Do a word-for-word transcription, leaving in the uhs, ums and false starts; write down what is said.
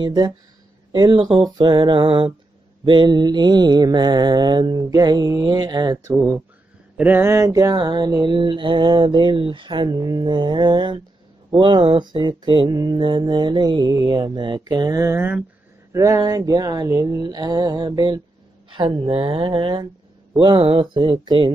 ده الغفران بالإيمان جاي أتوب، راجع للآب الحنان، واثق إن أنا ليا مكان. راجع للآب الحنان، واثق.